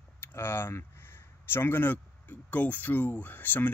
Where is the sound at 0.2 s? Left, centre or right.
Left.